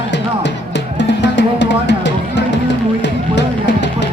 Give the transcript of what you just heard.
เนาะ ท่านวงร้อยน่ะ ก็ขึ้นหื้อลุยตี้เปิ้น อย่างเปิ้น